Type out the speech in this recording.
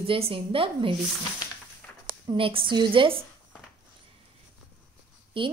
Uses in the medicine. Next uses in